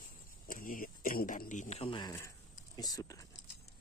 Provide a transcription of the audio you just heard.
ตัวนี้เองดันดินเข้ามาไม่สุด